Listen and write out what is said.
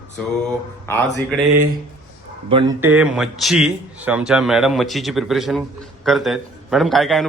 So आज इकडे बनते मच्छी. सो आमच्या मॅडम मच्छीची प्रिपरेशन करतायत. मॅडम, काय काय?